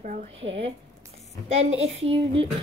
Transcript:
Here. Then if you